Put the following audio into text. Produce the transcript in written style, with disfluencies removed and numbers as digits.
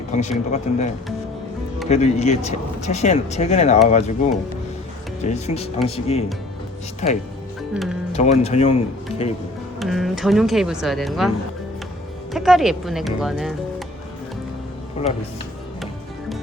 방식은 똑같은데 그래도 이게 최근에 나와가지고 이제 충전 방식이 C 타입. 저건 전용 케이블. 전용 케이블 써야 되는 거야? 색깔이 예쁘네 그거는. 폴라리스.